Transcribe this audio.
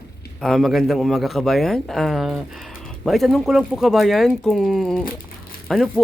Magandang umaga, kabayan. Maitanong ko lang po, kabayan, kung ano po